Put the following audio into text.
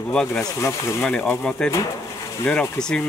Bubagra chwngno phwrwngmani o moteni norok kiching.